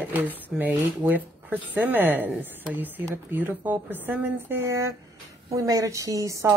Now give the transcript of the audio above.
Is made with persimmons. So you see the beautiful persimmons there. We made a cheese sauce.